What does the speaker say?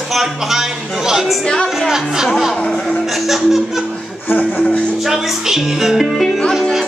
Parked behind Deluxe. It's not that small. Shall we ski?